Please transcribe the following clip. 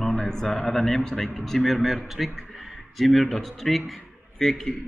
Known as other names like Gmail mail trick, gmail.trick, fake.